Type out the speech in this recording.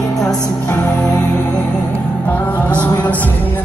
Us again. 'Cause when I'm sitting